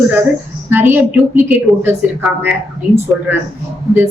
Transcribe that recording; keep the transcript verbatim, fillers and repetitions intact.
சொல்றாரு, நிறைய duplicate voters இருக்காங்க அப்படின்னு சொல்றாரு. இந்த.